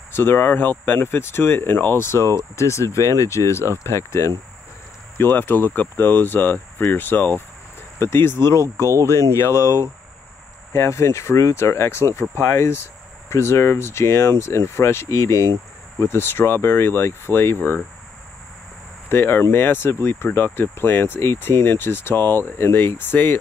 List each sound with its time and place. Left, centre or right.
0.1 s speech: left
5.1 s speech: left
19.0 s speech: left